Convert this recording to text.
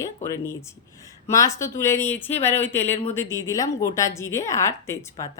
করে নিয়েছি। মাছ তো তুলে নিয়েছি, এবারে ওই তেলের মধ্যে দিয়ে দিলাম গোটা জিরে আর তেজপাতা।